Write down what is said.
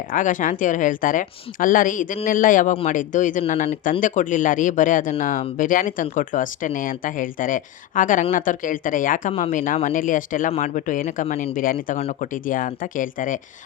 ಆಗ ಶಾಂತಿಯವರು ಹೇಳ್ತಾರೆ, ಅಲ್ಲ ರೀ, ಇದನ್ನೆಲ್ಲ ಯಾವಾಗ ಮಾಡಿದ್ದು? ಇದನ್ನು ನನಗೆ ತಂದೆ ಕೊಡಲಿಲ್ಲ ರೀ, ಬರೀ ಅದನ್ನು ಬಿರಿಯಾನಿ ತಂದು ಕೊಟ್ಟಳು ಅಷ್ಟೇ ಅಂತ ಹೇಳ್ತಾರೆ. ಆಗ ರಂಗನಾಥ್ ಅವ್ರು ಕೇಳ್ತಾರೆ, ಯಾಕಮ್ಮ ಮೀನಾ ಮನೇಲಿ ಅಷ್ಟೆಲ್ಲ ಮಾಡಿಬಿಟ್ಟು ಏನಕ್ಕಮ್ಮ ನೀನು ಬಿರಿಯಾನಿ ತೊಗೊಂಡು ಕೊಟ್ಟಿದ್ಯಾ ಅಂತ ಕೇಳ್ತಾರೆ.